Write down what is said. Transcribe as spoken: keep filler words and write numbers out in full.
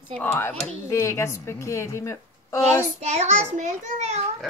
Øj, hvor lækker spaghetti med ost. Det er allerede smeltet herovre.